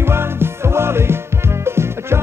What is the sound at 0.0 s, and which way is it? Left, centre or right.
Music, right.